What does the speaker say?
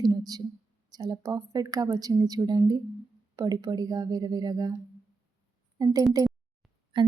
తినొచ్చు. చాలా పర్ఫెక్ట్గా వచ్చింది చూడండి, పొడి పొడిగా విరవిరగా. అంతే.